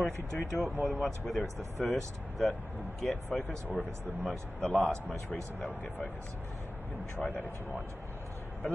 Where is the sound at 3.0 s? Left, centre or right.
Centre.